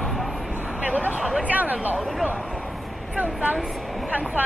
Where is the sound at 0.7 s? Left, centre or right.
Right.